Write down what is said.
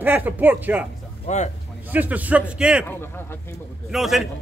Pass the pork chop. Right. Sister Shrimp Scampi. I don't know how I came up with that. You know what I'm saying?